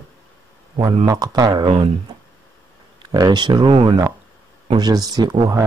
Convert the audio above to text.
والمقطع عون. 20 أجزئها.